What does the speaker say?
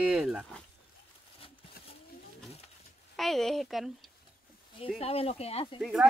Ay, deje, Carmen. Ellos saben lo que hacen. Sí, gracias.